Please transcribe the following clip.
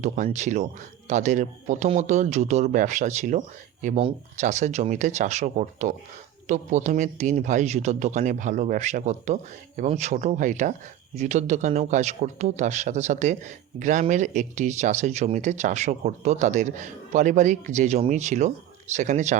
দোকান ছিল। তাদের প্রথমত জুতোর ব্যবসা ছিল এবং চাষের জমিতে চাষও করতো। তো প্রথমে তিন ভাই জুতোর দোকানে ভালো ব্যবসা করতো এবং ছোটো ভাইটা জুতোর দোকানেও কাজ করতো, তার সাথে সাথে গ্রামের একটি চাষের জমিতে চাষও করতো। তাদের পারিবারিক যে জমি ছিল সেখানে।